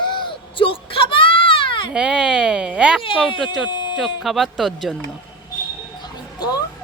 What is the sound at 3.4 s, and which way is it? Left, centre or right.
Speech, centre.